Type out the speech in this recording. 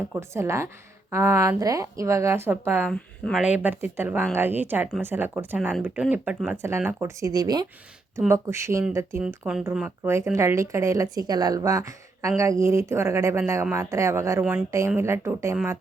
ಕೊಡಿಸಲ್ಲ. ಅಂದರೆ ಇವಾಗ ಸ್ವಲ್ಪ ಮಳೆ ಬರ್ತಿತ್ತಲ್ವ, ಹಂಗಾಗಿ ಚಾಟ್ ಮಸಾಲ ಕೊಡ್ಸೋಣ ಅಂದ್ಬಿಟ್ಟು ನಿಪ್ಪಟ್ಟು ಮಸಾಲಾನ ಕೊಡಿಸಿದ್ದೀವಿ. ತುಂಬ ಖುಷಿಯಿಂದ ತಿಂದ್ಕೊಂಡ್ರು ಮಕ್ಕಳು. ಯಾಕಂದರೆ ಹಳ್ಳಿ ಕಡೆ ಎಲ್ಲ ಸಿಗಲ್ಲ ಅಲ್ವಾ, ಹಂಗಾಗಿ ಈ ರೀತಿ ಹೊರಗಡೆ ಬಂದಾಗ ಮಾತ್ರ ಯಾವಾಗಾದ್ರು ಒನ್ ಟೈಮ್ ಇಲ್ಲ ಟೂ ಟೈಮ್ ಮಾತ್ರ.